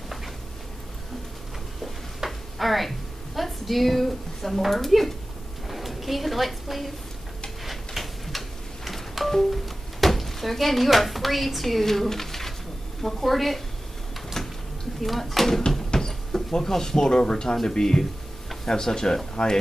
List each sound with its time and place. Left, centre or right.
2.1 s a sound: centre
3.3 s a woman's voice: centre
7.6 s tick-tock: centre
13.0 s speech: centre
14.3 s a sound: centre
15.0 s speech: centre